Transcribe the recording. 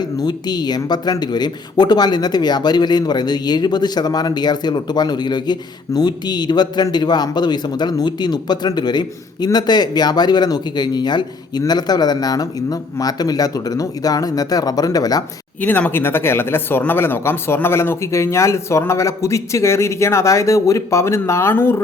182 രൂപ വരെയും. ഒട്ടുപാലിന് ഇന്നത്തെ വ്യാപാരി വില എന്ന് പറയുന്നത് 70% DRCകൾ ഒട്ടുപാലിന് ഒരു കിലോയ്ക്ക് 122 രൂപ 50 പൈസ മുതൽ 132 രൂപ വരെയും. ഇന്നത്തെ വ്യാപാരി വില നോക്കിക്കഴിഞ്ഞ് കഴിഞ്ഞാൽ ഇന്നലത്തെ വില തന്നെയാണ്, ഇന്നും മാറ്റമില്ലാതെ തുടരുന്നു. ഇതാണ് ഇന്നത്തെ റബ്ബറിന്റെ വില. ഇനി നമുക്ക് ഇന്നത്തെ കേരളത്തിലെ സ്വർണ്ണവില നോക്കാം. സ്വർണ്ണവില നോക്കിക്കഴിഞ്ഞാൽ സ്വർണ്ണവില കുതിച്ച് കയറിയിരിക്കുകയാണ്. അതായത് ഒരു പവന് 400.